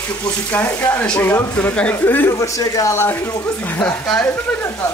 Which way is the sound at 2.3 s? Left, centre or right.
Left.